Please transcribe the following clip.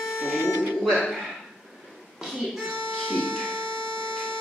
Flip. Keep. Keep.